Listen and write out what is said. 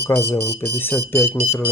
Показуємо 55.